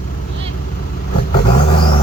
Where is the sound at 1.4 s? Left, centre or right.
Centre.